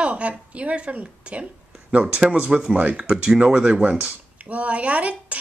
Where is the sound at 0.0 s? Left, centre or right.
Right.